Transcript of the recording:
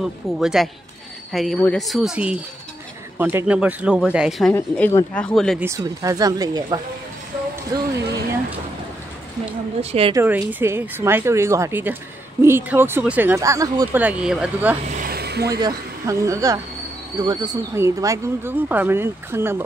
ꯄꯨꯕ ꯌꯥꯏ, ꯍꯥꯏꯗꯤ ꯃꯣꯏꯗ ꯁꯨꯁꯤ ꯀꯣꯟꯇꯦꯛ ꯅꯝꯕꯔꯁꯨ ꯂꯧꯕ ꯌꯥꯏ꯫ ꯁꯨꯃꯥꯏꯅ ꯑꯌꯨꯛ ꯉꯟꯇꯥ ꯍꯧꯒꯠꯂꯗꯤ ꯁꯨꯕꯤꯙꯥꯁꯨ ꯌꯥꯝ ꯂꯩꯌꯦꯕ꯫ ꯑꯗꯨꯒꯤꯅꯤ ꯑꯩꯅ ꯃꯌꯥꯝꯗ ꯁꯤꯌꯔ ꯇꯧꯔꯛꯏꯁꯦ꯫ ꯁꯨꯃꯥꯏꯅ ꯇꯧꯔꯤ ꯒꯨꯋꯥꯍꯥꯇꯤꯗ ꯃꯤ ꯊꯕꯛ ꯁꯨꯕꯁꯦ ꯉꯟꯇꯥꯅ ꯍꯧꯒꯠꯄ ꯂꯥꯛꯑꯦꯕ, ꯑꯗꯨꯒ ꯃꯣꯏꯗ ꯍꯪꯉꯒ ꯑꯗꯨꯒ ꯁꯨꯝ ꯐꯪꯉꯤ꯫ ꯑꯗꯨꯃꯥꯏꯅ ꯑꯗꯨꯝ ꯄꯥꯔꯃꯥꯅꯦꯟ ꯈꯪꯅꯕ꯫